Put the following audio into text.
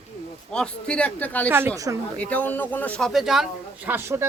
অস্থির একটা collection. Collection হবে। এটা অন্য কোনো শপে যান 700 টাকা।